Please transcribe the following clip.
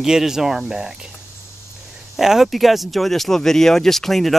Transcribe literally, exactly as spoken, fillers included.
Get his arm back. Hey, I hope you guys enjoyed this little video. I just cleaned it up.